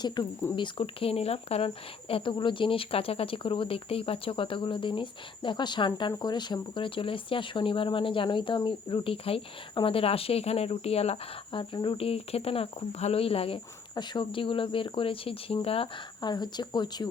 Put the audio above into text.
একটু বিস্কুট খেয়ে নিলাম, কারণ এতগুলো জিনিস কাছাকাছি করবো, দেখতেই পাচ্ছ কতগুলো জিনিস। দেখো স্নান টান করে শ্যাম্পু করে চলে এসেছি। আর শনিবার মানে জানোই তো আমি রুটি খাই, আমাদের আসে এখানে রুটিওয়ালা, আর রুটি খেতে না খুব ভালোই লাগে। আর সবজিগুলো বের করেছি ঝিঙ্গা আর হচ্ছে কচু।